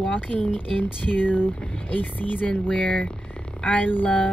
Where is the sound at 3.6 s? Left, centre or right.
Left.